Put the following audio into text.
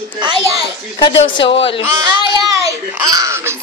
Ai, ai. Cadê o seu olho? Ai, ai.